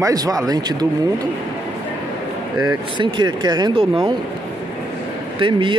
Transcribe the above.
Mais valente do mundo, sem que, querendo ou não, temia.